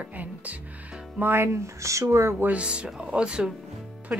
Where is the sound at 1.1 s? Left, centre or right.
Right.